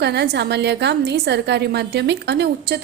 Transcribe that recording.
તાલુકાના જામલિયા ગામની સરકારી માધ્યમિક અને ઉચ્ચતર